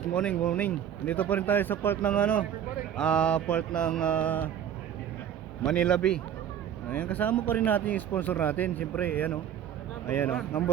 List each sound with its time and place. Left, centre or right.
0.1 s speech: centre
2.0 s mantra: centre
5.6 s mantra: centre
6.9 s speech: left